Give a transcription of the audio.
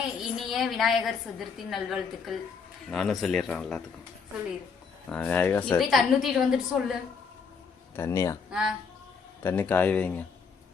இனிய விநாயகர் சதுர்த்தி நல்வாழ்த்துக்கள். நானும் சொல்லிடுறேன் எல்லாத்துக்கும். சொல்லிடு. விநாயகர் நீ போய் தண்ணி ஊத்திட்டு வந்துட்டு சொல்லு. தண்ணியா? ஆ. தண்ணி காய வைங்க.